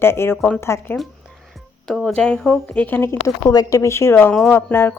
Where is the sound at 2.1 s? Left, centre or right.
Centre.